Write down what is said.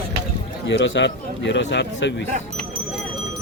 070726.